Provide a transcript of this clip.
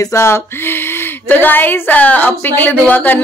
साहब। तो गाइस अप्पी के लिए दुआ करना।